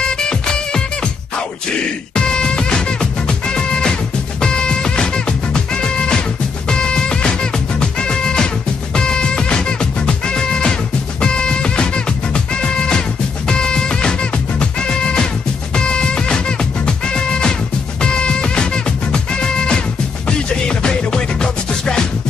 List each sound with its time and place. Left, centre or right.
0.0 s music: centre
2.1 s music: centre